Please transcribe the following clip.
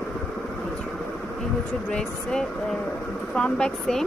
এই হচ্ছে ড্রেসের front back same.